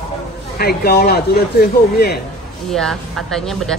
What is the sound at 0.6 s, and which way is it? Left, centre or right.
Speech, left.